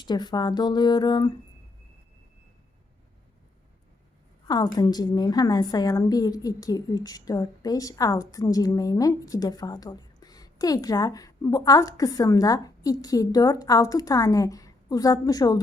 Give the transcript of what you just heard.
Defa doluyorum. 6. ilmeğim hemen sayalım. 1 2 3 4 5 6. ilmeğimi 2 defa doluyorum. Tekrar bu alt kısımda 2 4 6 tane uzatmış olduğum.